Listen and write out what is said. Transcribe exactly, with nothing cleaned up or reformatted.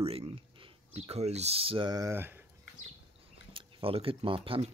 Because uh, if I look at my pumpkin.